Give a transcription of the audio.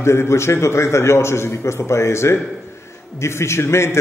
Delle 230 diocesi di questo paese, difficilmente